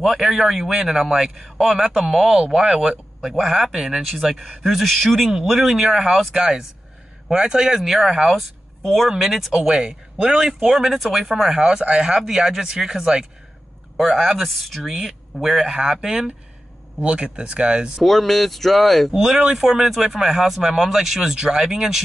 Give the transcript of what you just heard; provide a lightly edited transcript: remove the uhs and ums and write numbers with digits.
What area are you in? And I'm like, oh, I'm at the mall. Why? What? Like, what happened? And she's like, there's a shooting literally near our house. Guys, when I tell you guys near our house, 4 minutes away. Literally 4 minutes away from our house. I have the address here because, like, or I have the street where it happened. Look at this, guys. 4 minutes drive. Literally 4 minutes away from my house. And my mom's like, she was driving and she